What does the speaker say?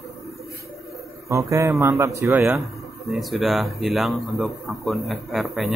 Oke, mantap jiwa ya. Ini sudah hilang untuk akun FRP-nya.